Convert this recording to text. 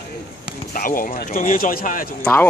打和嘛，仲要再猜啊！仲要打。